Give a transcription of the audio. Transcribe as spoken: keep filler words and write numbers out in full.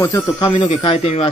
ちょっと髪の毛変えてみま。